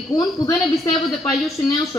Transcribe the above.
Που δεν εμπιστεύονται παλιούς ή νέους.